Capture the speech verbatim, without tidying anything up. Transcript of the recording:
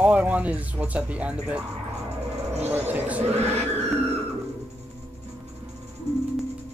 All I want is what's at the end of it and where it takes you.